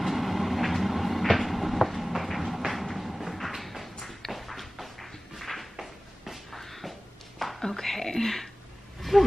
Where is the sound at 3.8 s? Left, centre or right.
Centre.